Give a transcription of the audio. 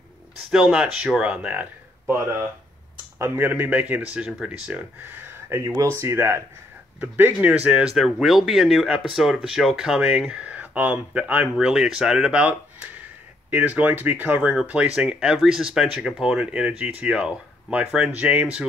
Still not sure on that, but I'm going to be making a decision pretty soon, and you will see that. The big news is there will be a new episode of the show coming that I'm really excited about. It is going to be covering replacing every suspension component in a GTO. My friend James, who